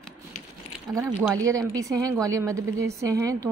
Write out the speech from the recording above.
अगर आप ग्वालियर एमपी से हैं, ग्वालियर मध्य प्रदेश से हैं, तो